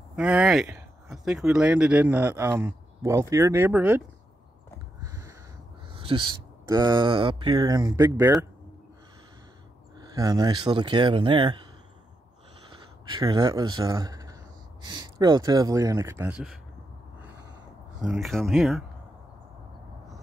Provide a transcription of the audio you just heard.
All right, I think we landed in the wealthier neighborhood. Just up here in Big Bear. Got a nice little cabin there. Sure that was relatively inexpensive. Then we come here.